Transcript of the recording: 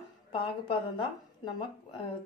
பாகுபதம் தான் நம்ம.